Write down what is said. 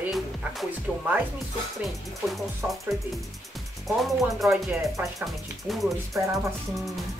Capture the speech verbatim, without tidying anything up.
A coisa que eu mais me surpreendi foi com o software dele. Como o Android é praticamente puro, eu esperava assim.